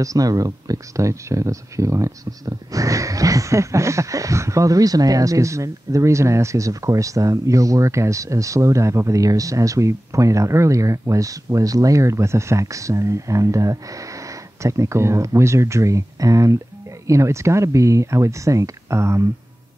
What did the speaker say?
There's no real big stage show. There's a few lights and stuff. Well, the reason I ask is, of course, your work as Slowdive over the years, as we pointed out earlier, was layered with effects and technical wizardry, and you know, it's got to be, I would think,